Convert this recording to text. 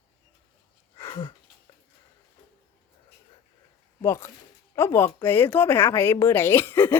บอก ลาวบอกเลย โทรไปหาไผเบอร์ใด